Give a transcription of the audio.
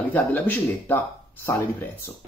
Qualità della bicicletta sale di prezzo.